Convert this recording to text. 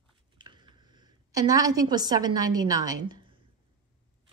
And that I think was $7.99.